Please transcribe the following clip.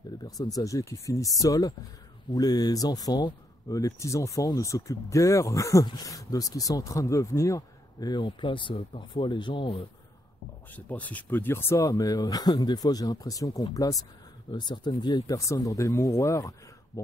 Il y a des personnes âgées qui finissent seules, où les enfants, les petits-enfants ne s'occupent guère de ce qu'ils sont en train de devenir, et on place parfois les gens, je ne sais pas si je peux dire ça, mais des fois j'ai l'impression qu'on place certaines vieilles personnes dans des mouroirs. Bon,